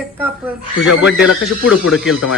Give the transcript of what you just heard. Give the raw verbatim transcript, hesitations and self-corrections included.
कापड. तुझ्या बर्थडेला कशी पुढे पुढे केलं.